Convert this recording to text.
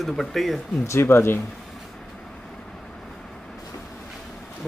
दुपट्टे ही है। जी पाजी।